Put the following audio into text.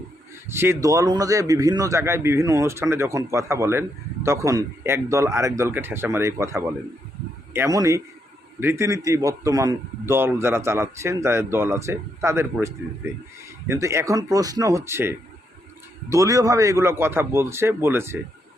সেই দল অনুযায়ী বিভিন্ন জায়গায় বিভিন্ন অনুষ্ঠানে যখন কথা বলেন, তখন এক দল আরেক দলকে ঠেসা মারিয়ে কথা বলেন। এমনই রীতিনীতি বর্তমান দল যারা চালাচ্ছেন, যাদের দল আছে তাদের পরিস্থিতিতে। কিন্তু এখন প্রশ্ন হচ্ছে, দলীয়ভাবে এগুলো কথা বলেছে।